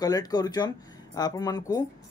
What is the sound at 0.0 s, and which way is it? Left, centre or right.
Speech, centre.